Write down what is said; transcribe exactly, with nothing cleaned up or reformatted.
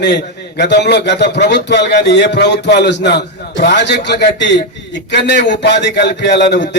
గతంలో గత ప్రభుత్వాలు కానీ ఏ ప్రభుత్వాలు వచ్చినా ప్రాజెక్టులు కట్టి ఇక్కడనే ఉపాధి కల్పించాలనే ఉద్దేశం.